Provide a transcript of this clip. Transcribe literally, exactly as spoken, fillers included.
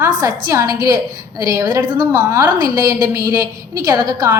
ആ സച്ചി ആണെങ്കിൽ രേവതിയുടെ അടുത്തൊന്നും മാറുന്നില്ല എന്റെ മീരെ. എനിക്കതൊക്കെ കാണാൻ.